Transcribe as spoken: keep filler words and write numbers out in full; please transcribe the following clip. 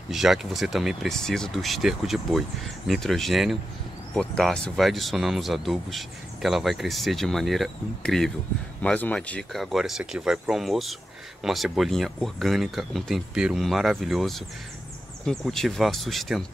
Já que você também precisa do esterco de boi, nitrogênio, potássio, vai adicionando os adubos que ela vai crescer de maneira incrível. Mais uma dica, agora esse aqui vai pro almoço, uma cebolinha orgânica, um tempero maravilhoso, com cultivar sustentável.